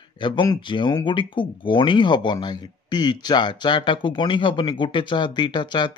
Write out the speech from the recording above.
ଏବଂ ଯେଉଁଗୁଡ଼ିକୁ ଗଣି ହେବ ନାହିଁ, ଟି, ଚା, ଚାଟାକୁ ଗଣି ହେବନି, ଗୋଟେ ଚା, ଦୁଇଟା ଚା।